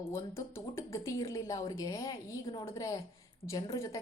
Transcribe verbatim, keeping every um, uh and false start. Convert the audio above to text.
ಒಂದು ತುತ್ತು ಊಟಕ್ಕೆ ಗತಿ ಇರಲಿಲ್ಲ ಅವ್ರಿಗೆ. ಈಗ ನೋಡಿದ್ರೆ ಜನರ ಜೊತೆ.